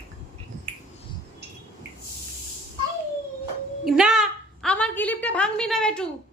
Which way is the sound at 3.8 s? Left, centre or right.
Centre.